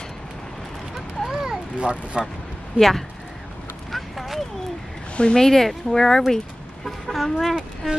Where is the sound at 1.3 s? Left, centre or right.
Centre.